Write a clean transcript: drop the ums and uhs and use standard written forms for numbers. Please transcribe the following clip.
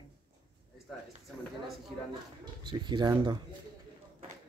Ahí está, este se mantiene así girando. Sí, girando.